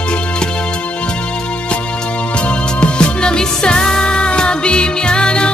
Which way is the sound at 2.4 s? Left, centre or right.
Left.